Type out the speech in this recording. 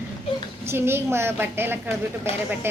ಚಿನ್ನಿಗೆ ಬಟ್ಟೆ ಎಲ್ಲ ಕಳೆದ್ಬಿಟ್ಟು ಬೇರೆ ಬಟ್ಟೆ.